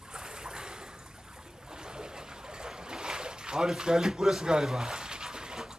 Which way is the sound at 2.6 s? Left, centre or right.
Centre.